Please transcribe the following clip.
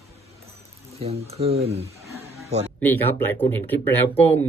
เที่ยงคืน นี่ครับหลายคนเห็นคลิปแล้วก็